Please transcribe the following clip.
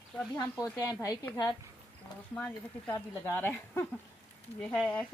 तो अभी हम पहुँचे हैं भाई के घर। तो उस्मान ये देखिए चाबी लगा रहा है। ये है ऐसे।